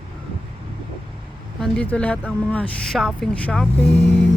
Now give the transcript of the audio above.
Nandito lahat ang mga shopping shopping.